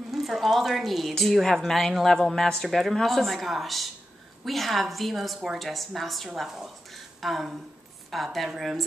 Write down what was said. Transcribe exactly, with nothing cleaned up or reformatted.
For all their needs. Do you have main level master bedroom houses? Oh my gosh. We have the most gorgeous master level um, uh, bedrooms.